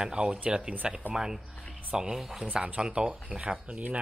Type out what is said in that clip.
เอาเจลาตินใส่ประมาณ 2-3 ช้อนโต๊ะนะครับตอนนี้